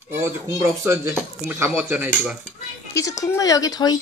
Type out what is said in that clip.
이제 국물 없어, 이제. 국물 다 먹었잖아, 이수가. 이제 국물 여기 더.